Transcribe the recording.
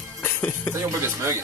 Sen jobbar vi i Smögen.